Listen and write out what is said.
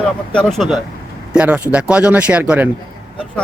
আমার 1300 যায়। 1300 যায়। কজনে শেয়ার করেন?